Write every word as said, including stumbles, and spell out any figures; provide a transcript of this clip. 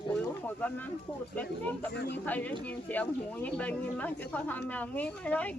รู้หมดวันนั้นพูดเล็กๆแต่ไม่มีใครได้ยินเสียงหูนี่ได้ยินไหมที่เขาทำอย่างนี้ไม่ได้